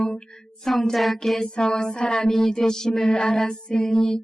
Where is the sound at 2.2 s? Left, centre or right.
Centre.